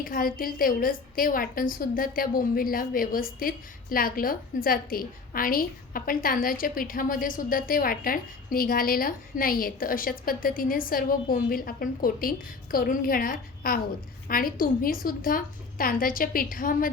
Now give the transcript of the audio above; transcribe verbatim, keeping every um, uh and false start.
घालतील तेवढंच ते वाटणसुद्धा त्या बोंबीलला व्यवस्थित लागलं जाते आणि आपण तांदळाच्या पिठामध्ये सुद्धा ते वाटण निघालेलं नाही आहे. तर अशाच पद्धतीने सर्व बोंबील आपण कोटिंग करून घेणार आहोत. आणि तुम्हीसुद्धा तांदळाच्या पिठामध्ये.